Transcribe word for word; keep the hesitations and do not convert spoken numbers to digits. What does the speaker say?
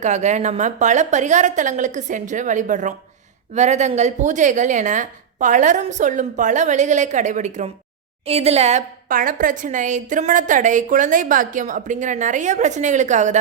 நம்ம பல பரிகார தலங்களுக்கு சென்று வழிபடுறோம். விரதங்கள், பூஜைகள் என பலரும் சொல்லும் பல வழிகளை கடைபிடிக்கிறோம். இதில் பணப்பிரச்சனை, திருமண தடை, குழந்தை பாக்கியம் அப்படிங்கிற நிறைய பிரச்சனைகளுக்காக தான்.